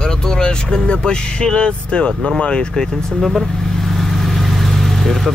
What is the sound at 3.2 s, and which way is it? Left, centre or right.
Speech, centre.